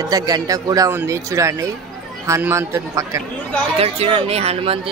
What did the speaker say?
పెద్ద గంట కూడా ఉంది చూడండి హనుమంతుని పక్కన. ఇక్కడ చూడండి హనుమంతుని.